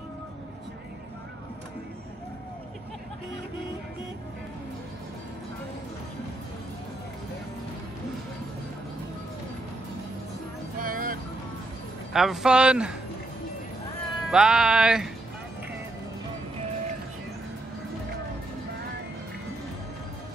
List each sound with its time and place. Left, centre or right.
10.8 s vehicle: right
12.1 s speech: centre
14.2 s speech: centre